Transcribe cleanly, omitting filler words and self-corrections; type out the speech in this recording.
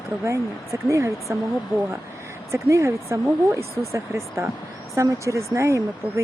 Откровення – це книга від самого Бога, це книга від самого Ісуса Христа. Саме через неї ми повинні.